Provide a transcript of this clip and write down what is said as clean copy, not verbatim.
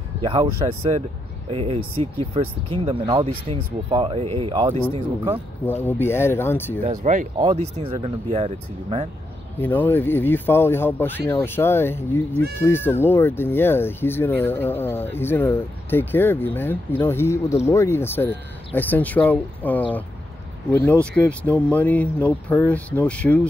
Yahawashi said, hey, seek ye first the kingdom, and all these things will follow. Hey, all these things will come. Will be added onto you. That's right. All these things are going to be added to you, man. You know, if you follow Yahweh Bashem Yahawashi, you please the Lord, then yeah, he's gonna take care of you, man. You know, the Lord even said it. I sent you out with no scripts, no money, no purse, no shoes.